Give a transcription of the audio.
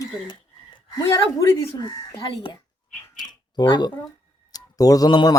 কি করিম? মুই আরো ঘুরি দিছুনু ঢালিয়া। তোর জন্য মোর।